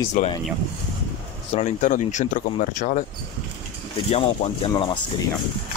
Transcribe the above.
In Slovenia. Sono all'interno di un centro commerciale, vediamo quanti hanno la mascherina.